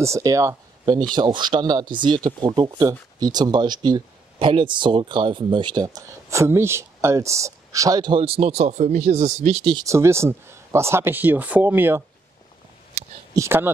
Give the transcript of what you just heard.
Ist eher, wenn ich auf standardisierte Produkte wie zum Beispiel Pellets zurückgreifen möchte. Für mich als Scheitholznutzer, für mich ist es wichtig zu wissen, was habe ich hier vor mir. Ich kann